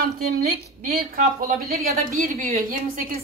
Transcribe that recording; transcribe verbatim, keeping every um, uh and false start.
Santimlik bir kap olabilir ya da bir büyüğü yirmi sekiz.